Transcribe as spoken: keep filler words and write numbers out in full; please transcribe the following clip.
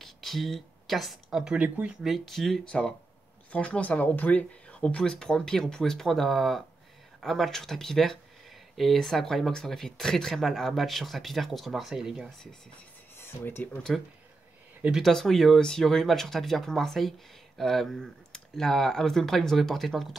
Qui, qui casse un peu les couilles, mais qui est, ça va. Franchement, ça va. On pouvait, on pouvait se prendre pire, on pouvait se prendre un, un match sur tapis vert. Et ça, croyez-moi que ça aurait fait très très mal à un match sur tapis vert contre Marseille, les gars. C'est, c'est, c'est, ça aurait été honteux. Et puis de toute façon, s'il y aurait eu un match sur tapis vert pour Marseille, euh, la Amazon Prime nous aurait porté plainte contre.